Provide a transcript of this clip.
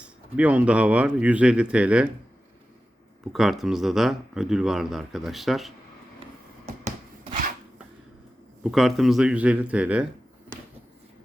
Bir 10 daha var. 150 TL. Bu kartımızda da ödül vardı arkadaşlar. Bu kartımızda 150 TL.